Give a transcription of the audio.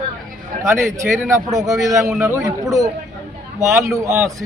కానీ చేరినప్పుడు ఒక విధంగా ఉన్నారు. ఇప్పుడు వాళ్ళు ఆ